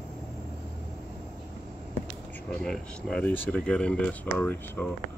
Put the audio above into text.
It's not easy to get in there, sorry. So